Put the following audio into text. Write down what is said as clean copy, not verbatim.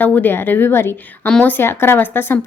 उद्या रविवारी अमावस्या 11 वाजता संपणार.